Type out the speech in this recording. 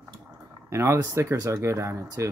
And all the stickers are good on it too.